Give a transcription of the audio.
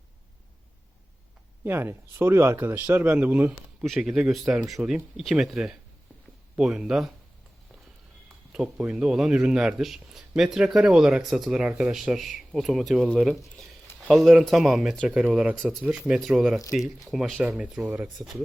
Yani soruyor arkadaşlar. Ben de bunu bu şekilde göstermiş olayım. 2 metre boyunda, top boyunda olan ürünlerdir. Metrekare olarak satılır arkadaşlar otomotiv halıları. Halıların tamamı metrekare olarak satılır. Metre olarak değil. Kumaşlar metre olarak satılır.